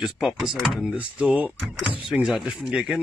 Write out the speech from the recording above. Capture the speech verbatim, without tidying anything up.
Just pop this open, this door, this swings out differently again.